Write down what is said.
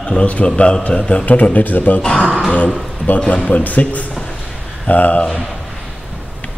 Close to about, the total debt is about 1.6.